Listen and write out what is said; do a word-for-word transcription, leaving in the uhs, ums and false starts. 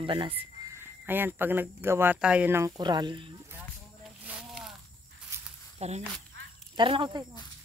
Banas. Ayan, pag naggawa tayo ng kural. Tara na. Tara na, Utoy.